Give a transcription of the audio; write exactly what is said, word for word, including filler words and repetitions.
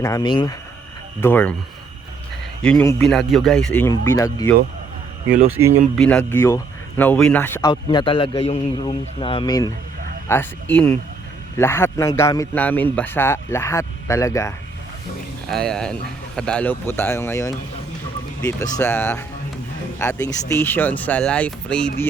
Naming dorm. Yun yung binagyo, guys, yun yung binagyo. Yun, yun yung binagyo na winash out niya talaga yung rooms namin. As in, lahat ng gamit namin basa, lahat talaga. Ayan, kadalaw po tayo ngayon dito sa ating station sa Life Radio.